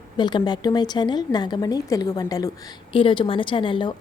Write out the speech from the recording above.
Welcome back to my channel Nagamani Telugu వంటలు. ఈరోజు మన ఛానల్లో